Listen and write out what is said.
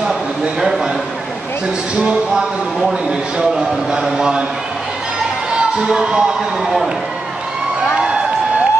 Up and they verified it. Since 2 o'clock in the morning, they showed up and got in line. 2 o'clock in the morning.